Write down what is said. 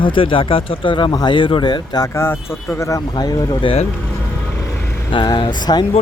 হচ্ছে ঢাকা চট্টগ্রাম হাইওয়ে রোডের, ঢাকা চট্টগ্রাম হাইওয়ে রোডের সাইনবোর্ড।